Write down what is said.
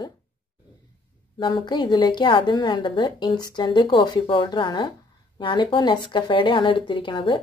നമുക്ക് ഇതിലേക്ക് ആദ്യം വേണ്ടത് ഇൻസ്റ്റൻറ്റ് കോഫി പൗഡറാണ്. ഞാനിപ്പോൾ നെസ്കഫേയുടെയാണ് എടുത്തിരിക്കുന്നത്.